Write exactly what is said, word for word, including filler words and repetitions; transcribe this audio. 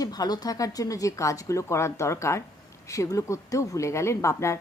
ভালো থাকার জন্য যে কাজগুলো করার দরকার সেগুলো করতেও ভুলে গেলেন বা আপনার।